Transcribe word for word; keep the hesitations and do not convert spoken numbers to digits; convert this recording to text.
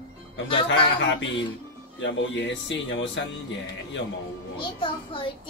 咁就睇下下邊有冇嘢先，有冇新嘢？呢度冇喎。呢度去。